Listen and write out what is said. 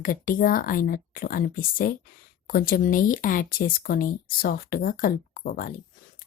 గట్టిగా అయినట్లు అనిపిస్తే కొంచెం నెయ్యి యాడ్ చేసుకొని సాఫ్ట్గా కలుపుకోవాలి.